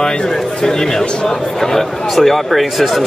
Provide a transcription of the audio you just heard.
To emails. Got it. So the operating system.